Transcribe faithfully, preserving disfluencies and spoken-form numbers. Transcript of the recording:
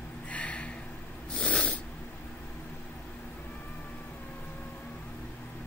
(no speech)